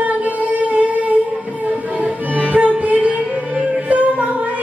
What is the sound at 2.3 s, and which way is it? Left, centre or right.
Music, right.